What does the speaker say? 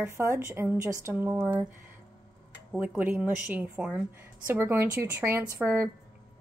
Fudge in just a more liquidy, mushy form. So we're going to transfer.